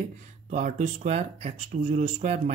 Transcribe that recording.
तो R2 square x20 square।